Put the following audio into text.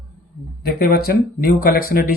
দেখতে পাচ্ছেন নিউ কালেকশনের।